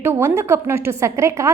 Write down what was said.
1 ಕಪ್ನಷ್ಟು ಸಕ್ಕರೆ,